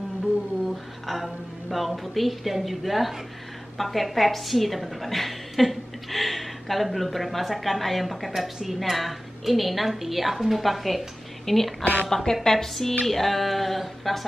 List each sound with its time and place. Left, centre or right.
1.0 s a woman's voice: centre
11.8 s a woman's voice: left
12.1 s a woman's voice: centre